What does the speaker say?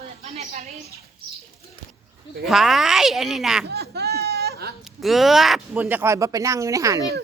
พายอันนี้นะ เกือบบุญจะคอยบ่ไปนั่งอยู่ในหัน